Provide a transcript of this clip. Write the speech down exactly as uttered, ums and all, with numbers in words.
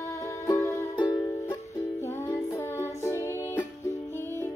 優しい。